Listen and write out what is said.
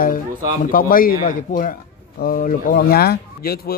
មិនគប្បី បាទ ចំពោះលោកប្អូនឧកញ៉ា។ យើងធ្វើ